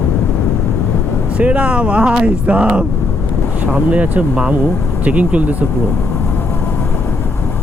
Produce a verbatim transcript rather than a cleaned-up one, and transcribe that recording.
সেরা ভাই সাব। সামনে আছে মামু, চেকিং চলতেছে পুরো।